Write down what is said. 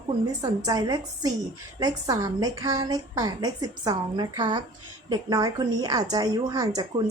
คุณไม่สนใจเลข 4 เลข 3 เลข 5 เลข 8 เลข 12 นะคะ เด็กน้อยคนนี้อาจจะอายุห่างจากคุณ